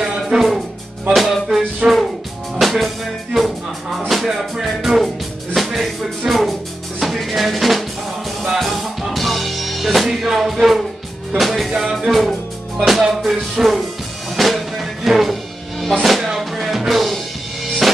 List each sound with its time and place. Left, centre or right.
0.2 s music: centre
1.8 s music: centre
2.6 s music: centre
3.3 s speech: centre
7.0 s drum: centre
8.4 s music: centre
11.3 s speech: centre
14.3 s music: centre